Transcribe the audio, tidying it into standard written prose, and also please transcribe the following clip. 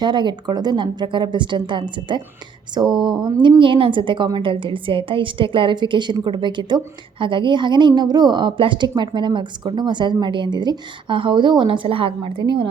ಹುಷಾರಾಗಿ ಇಟ್ಕೊಳ್ಳೋದು ನನ್ನ ಪ್ರಕಾರ ಬೆಸ್ಟ್ ಅಂತ ಅನಿಸುತ್ತೆ. ಸೊ ನಿಮ್ಗೆ ಏನು ಅನಿಸುತ್ತೆ ಕಾಮೆಂಟಲ್ಲಿ ತಿಳಿಸಿ ಆಯಿತಾ. ಇಷ್ಟೇ ಕ್ಲಾರಿಫಿಕೇಷನ್ ಕೊಡಬೇಕಿತ್ತು. ಹಾಗಾಗಿ ಹಾಗೆಯೇ ಇನ್ನೊಬ್ಬರು ಪ್ಲಾಸ್ಟಿಕ್ ಮ್ಯಾಟ್ ಮೇಲೆ ಮಲಗಿಸ್ಕೊಂಡು ಮಸಾಜ್ ಮಾಡಿ ಅಂದಿದ್ರಿ. ಹೌದು, ಒಂದೊಂದು ಸಲ ಹಾಗೆ ಮಾಡ್ತೀನಿ.